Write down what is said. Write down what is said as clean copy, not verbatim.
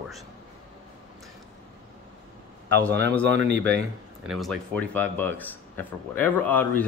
I was on Amazon and eBay, and it was like 45 bucks. And for whatever odd reason,